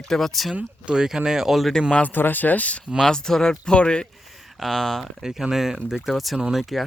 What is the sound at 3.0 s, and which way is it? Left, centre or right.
Speech, centre.